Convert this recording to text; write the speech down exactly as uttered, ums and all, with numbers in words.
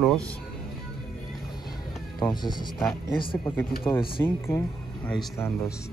Entonces está este paquetito de cinco. Ahí están los.